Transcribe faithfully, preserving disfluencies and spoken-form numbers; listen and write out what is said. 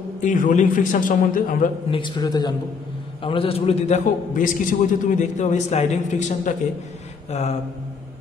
এই rolling friction সম্বন্ধে আমরা নেক্সট ভিডিওতে জানবো। আমরা জাস্ট বলে দিই, দেখো, বেশ কিছু বইতে তুমি দেখতে পাবে স্লাইডিং ফ্রিকশনটাকে।